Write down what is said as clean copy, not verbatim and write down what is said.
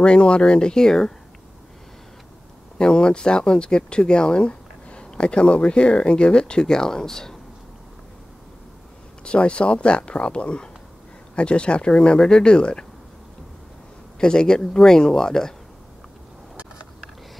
Rainwater into here. And once that one's get 2 gallon, I come over here and give it 2 gallons. So I solved that problem. I just have to remember to do it because they get rainwater.